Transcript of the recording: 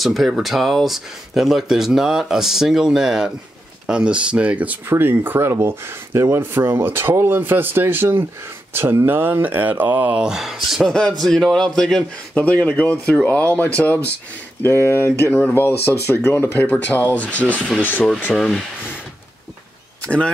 Some paper towels, and look, there's not a single gnat on this snake. It's pretty incredible. It went from a total infestation to none at all. So that's, you know what I'm thinking? I'm thinking of going through all my tubs and getting rid of all the substrate, going to paper towels just for the short term. And I